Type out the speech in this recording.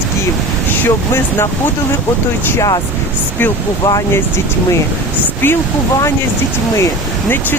Батьків, щоб ми знаходили отой час спілкування з дітьми, не.